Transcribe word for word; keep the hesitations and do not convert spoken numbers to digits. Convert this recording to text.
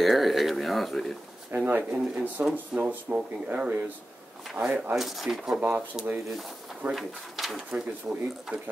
Area, I gotta be honest with you. And like in, in some snow smoking areas, I, I decarboxylated crickets. The crickets will eat the